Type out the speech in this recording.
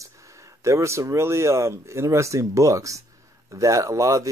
There were some really interesting books that a lot of